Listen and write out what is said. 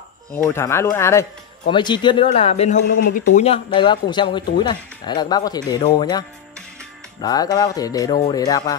Ngồi thoải mái luôn. À đây, có mấy chi tiết nữa là bên hông nó có một cái túi nhá. Đây các bác cùng xem một cái túi này. Đấy là các bác có thể để đồ vào nhá. Đấy, các bác có thể để đồ để đạc vào.